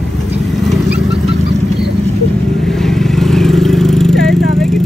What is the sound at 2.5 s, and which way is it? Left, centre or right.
Vehicle, centre.